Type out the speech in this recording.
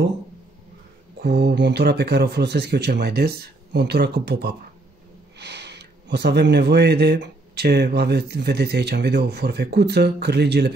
Cu montura pe care o folosesc eu cel mai des, montura cu pop-up. O să avem nevoie de ce vedeți aici în video, o forfecuță, cârligile.